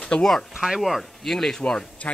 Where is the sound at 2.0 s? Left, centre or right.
Left.